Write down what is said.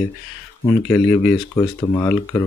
उनके लिए भी इसको इस्तेमाल करो।